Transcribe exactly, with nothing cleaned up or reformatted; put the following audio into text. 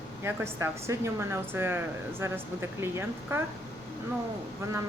Якось так. Сьогодні у мене оце зараз буде клієнтка. Ну, вона.